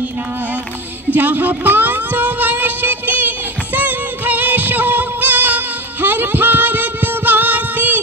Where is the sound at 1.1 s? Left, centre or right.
Right.